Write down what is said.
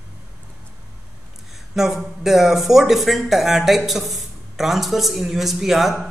Now the four different types of transfers in USB are: